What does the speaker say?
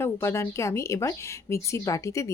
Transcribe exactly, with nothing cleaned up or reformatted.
উপাদানকে আমি এবার মিক্সির বাটিতে।